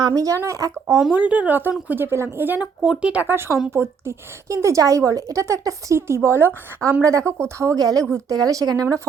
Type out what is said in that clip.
আমি যেন এক অমূল্য রতন খুঁজে পেলাম, এ যেন কোটি টাকার সম্পত্তি। কিন্তু যাই বলো, এটা তো একটা স্মৃতি বলো। আমরা দেখো কোথাও গেলে, ঘুরতে গেলে সেখানে আমরা।